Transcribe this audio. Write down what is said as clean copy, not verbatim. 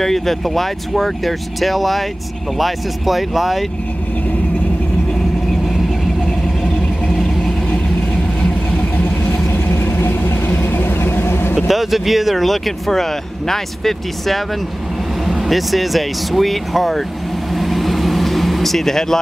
Show you that the lights work. There's the tail lights, the license plate light. But those of you that are looking for a nice 57, this is a sweetheart. You see the headlight?